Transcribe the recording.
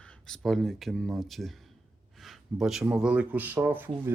В спальній кімнаті бачимо велику шафу, в